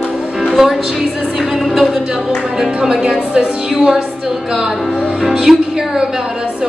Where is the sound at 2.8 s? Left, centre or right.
Centre.